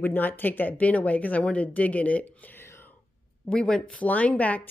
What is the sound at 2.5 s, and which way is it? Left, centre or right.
Whispering, left.